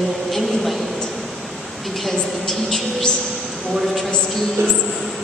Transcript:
Emulate, because the teachers, the Board of Trustees,